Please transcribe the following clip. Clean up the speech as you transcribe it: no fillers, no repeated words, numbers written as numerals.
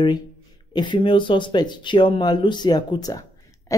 A female suspect, Chioma Lucy Akuta.